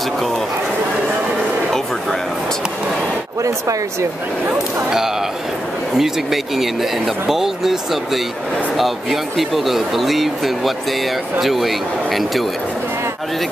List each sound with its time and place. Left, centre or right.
3.4 s speech: right
5.9 s speech: centre